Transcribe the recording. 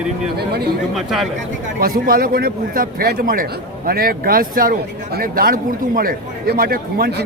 ડેરીની અંદર દૂધમાં ચાલે. પશુપાલકોને પૂરતા ફેટ મળે અને ઘાસચારો અને દાણ પૂરતું મળે એ માટે ખુમાન.